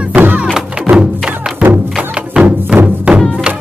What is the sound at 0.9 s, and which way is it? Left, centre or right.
Music, right.